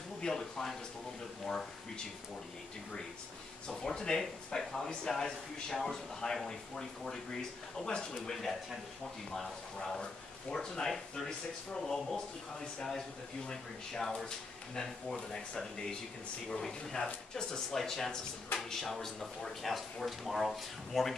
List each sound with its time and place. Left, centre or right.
0.3 s speech: centre
3.6 s speech: left
7.8 s speech: left
8.3 s speech: centre